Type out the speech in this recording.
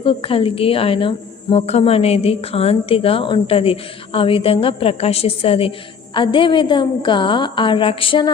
కలిగి ఆయన ముఖం అనేది కాంతిగా ఉంటుంది, ఆ విధంగా ప్రకాశిస్తుంది. అదేవిధంగా ఆ రక్షణ.